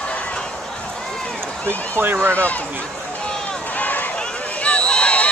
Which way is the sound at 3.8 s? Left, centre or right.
Left.